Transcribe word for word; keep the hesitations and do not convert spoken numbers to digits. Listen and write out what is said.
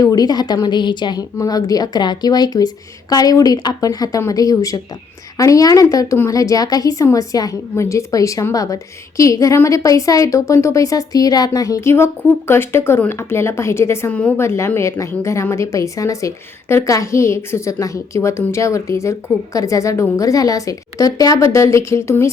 उडीद हातामध्ये घ्यायचे आहे. मग अगदी अकरा किंवा एकवीस काळे उडीद आपण हातामध्ये घेऊ शकता. आणि यानंतर तुम्हाला ज्या काही समस्या आहे, म्हणजेच पैशांबाबत, की घरामध्ये पैसा येतो पण तो पैसा स्थिर राहत नाही किंवा खूप कष्ट करून आपल्याला पाहिजे तसा मोबदला मिळत नाही, घरामध्ये पैसा नसेल तर काही एक सुचत नाही किंवा तुमच्यावरती जर खूप कर्जाचा डोंगर झाला असेल तर त्याबद्दल देखील तुम्ही.